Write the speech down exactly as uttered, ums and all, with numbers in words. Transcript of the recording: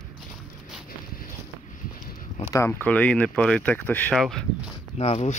O tam kolejny porytek ktoś siał nawóz.